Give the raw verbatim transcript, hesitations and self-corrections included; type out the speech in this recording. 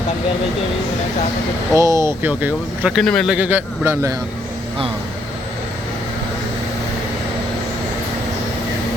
Conveyor belt വഴി ഇങ്ങനെ ചാക്കൊക്കെ. ഓ, okay okay. ട്രക്കിന്റെ മേളിലേക്കൊക്കെ വിടാനല്ലേ? ആ.